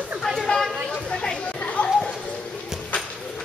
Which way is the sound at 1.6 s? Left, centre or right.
Left.